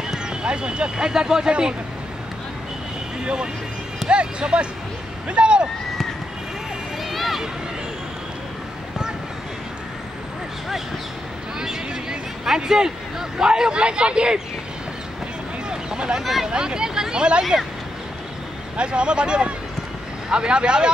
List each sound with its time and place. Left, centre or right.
0.0 s speech: right
4.1 s speech: right
7.1 s a sound: centre
11.6 s a sound: right
13.4 s speech: right
15.7 s a sound: right
16.2 s speech: centre
16.4 s speech: right
18.8 s speech: right